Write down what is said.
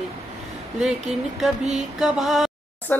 लेकिन कभी कभार।